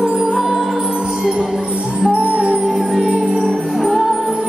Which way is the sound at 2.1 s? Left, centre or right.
Right.